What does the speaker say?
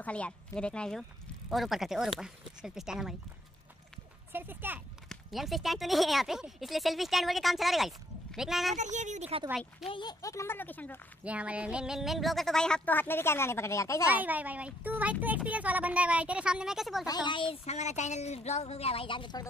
खाली यार, ये देखना है व्यू, और ऊपर करते और ऊपर। सेल्फी स्टैंड हमारी, selfie stand, MC stand तो नहीं है यहाँ पे, इसलिए सेल्फी स्टैंड बोल के काम चला रहे गाइस। देखना है ना। ये व्यू दिखा तू भाई, ये एक number location bro. ये हमारे main main main blogger तो भाई आप तो हाथ में भी कैमरा नहीं पकड़ रहे यार, कैसा भाई भाई भाई भाई तू एक्सपीरियंस वाला बंदा है भाई, तेरे सामने मैं कैसे बोल सकता हूँ। गाइस हमारा चैनल ब्लॉग हो गया भाई, जान के छोड़ दो।